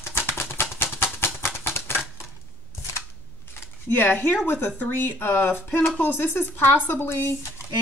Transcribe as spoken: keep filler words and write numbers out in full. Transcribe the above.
Yeah, here with the Three of Pentacles, this is possibly